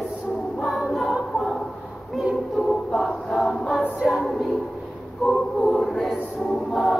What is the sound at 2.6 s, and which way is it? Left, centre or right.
Choir, centre.